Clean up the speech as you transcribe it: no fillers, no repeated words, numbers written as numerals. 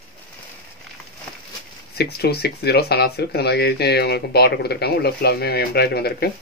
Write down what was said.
6260 Sana silk. இந்த மாதிரி உங்களுக்கு பார்டர் கொடுத்துருக்காங்க. உள்ள ஃபுல்லாகவே எம்ப்ராய்டரி வந்திருக்கு.